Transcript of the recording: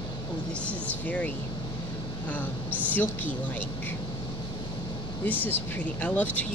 Oh, this is very silky-like. This is pretty. I love to